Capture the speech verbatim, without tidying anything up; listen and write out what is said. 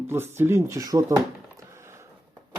Пластилін чи що там.